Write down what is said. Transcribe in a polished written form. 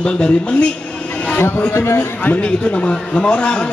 Dari Meni. Apa itu Meni? Meni itu nama orang.